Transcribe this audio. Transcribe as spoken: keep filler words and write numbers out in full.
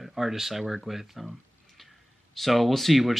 artists I work with. Um, so we'll see what.